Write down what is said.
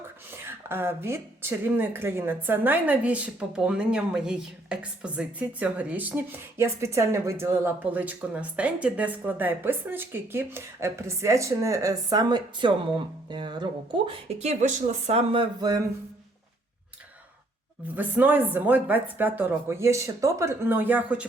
Від чарівної країни. Це найновіше поповнення в моїй експозиції цьогорічні. Я спеціально виділила поличку на стенді, де складаю писаночки, які присвячені саме цьому року, які вийшли саме в весною, зимою 25-го року. Є ще топер, але я хочу.